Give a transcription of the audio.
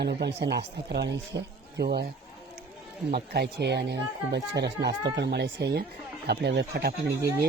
પણ છે, નાસ્તા કરવાની છે. જો મકાઈ છે અને ખૂબ જ સરસ નાસ્તો પણ મળે છે અહીંયા. આપણે હવે ફટાફટ નીચે જઈએ.